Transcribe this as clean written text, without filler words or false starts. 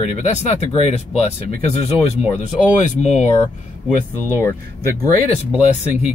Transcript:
But that's not the greatest blessing, because there's always more. There's always more with the Lord. The greatest blessing he